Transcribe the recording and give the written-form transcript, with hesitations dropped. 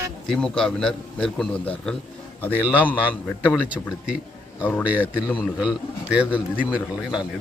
திமுகவினர் மேற்கொண்டு வந்தார்கள். அதையெல்லாம் நான் வெட்ட வெளிச்சப்படுத்தி அவருடைய தில்லுமுள்ளுகள், தேர்தல் விதிமீறல்களை நான்.